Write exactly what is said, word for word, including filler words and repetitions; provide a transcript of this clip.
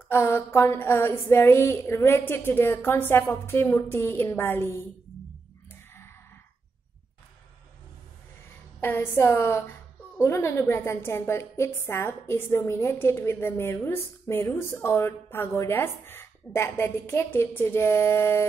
Uh, con, uh, is very related to the concept of Trimurti in Bali. Uh, so Ulun Danu Beratan Temple itself is dominated with the Merus, Merus or pagodas that dedicated to the